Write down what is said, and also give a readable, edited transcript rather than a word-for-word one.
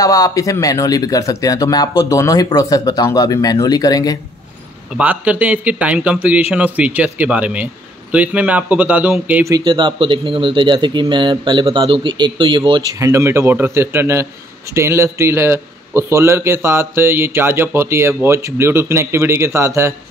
अब आप इसे मैनुअली भी कर सकते हैं, तो मैं आपको दोनों ही प्रोसेस बताऊंगा, अभी मैनुअली करेंगे। बात करते हैं इसके टाइम कॉन्फ़िगरेशन और फीचर्स के बारे में। तो इसमें मैं आपको बता दूं कई फीचर्स आपको देखने को मिलते हैं। जैसे कि मैं पहले बता दूं कि एक तो ये watch 100 metre water resistant है, स्टेनलेस स्टील है और सोलर के साथ ये चार्ज अप होती है, watch Bluetooth connectivity के साथ है।